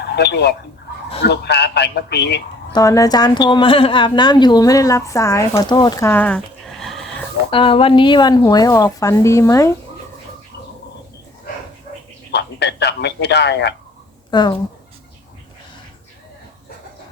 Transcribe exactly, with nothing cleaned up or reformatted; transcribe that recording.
สะดวก ลูกค้าไปเมื่อกี้ ตอนอาจารย์โทรมา อาบน้ำอยู่ไม่ได้รับสายขอโทษค่ะ เอ่อวันนี้วันหวยออกฝันดีไหม ฝันแต่จำไม่ค่อยได้อ่ะ อ้าว